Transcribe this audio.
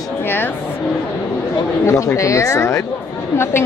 Yes. Nothing from this side. Nothing.